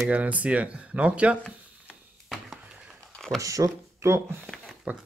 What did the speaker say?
Garanzie Nokia. Qua sotto.